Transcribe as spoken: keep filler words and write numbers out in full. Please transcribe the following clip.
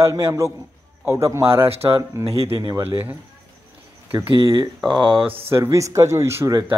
में हम लोग आउट ऑफ महाराष्ट्र नहीं देने वाले हैं, क्योंकि सर्विस का जो इशू रहता है।